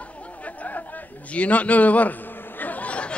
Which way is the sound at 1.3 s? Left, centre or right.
Left.